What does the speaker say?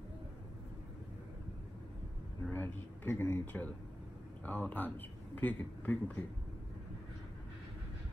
They're just picking each other all the time. Just picking, picking, picking.